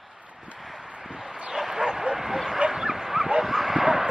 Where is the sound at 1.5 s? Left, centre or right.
Centre.